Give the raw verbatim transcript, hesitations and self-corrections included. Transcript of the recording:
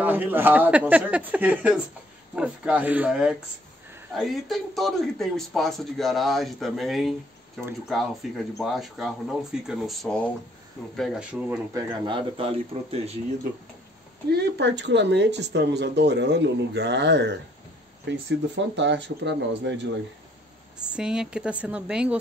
Ah, com certeza. Vou ficar relax. Aí tem todos que tem um espaço de garagem também, que é onde o carro fica debaixo, o carro não fica no sol, não pega chuva, não pega nada, tá ali protegido. E particularmente estamos adorando o lugar. Tem sido fantástico para nós, né, Edilane? Sim, aqui tá sendo bem gostoso.